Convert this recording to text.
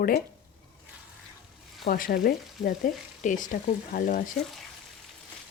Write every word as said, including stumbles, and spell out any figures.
করে কষাবে যাতে টেস্টটা খুব ভালো আসে।